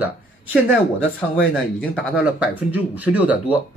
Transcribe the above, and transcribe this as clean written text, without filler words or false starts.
现在我的仓位呢已经达到了56%的多。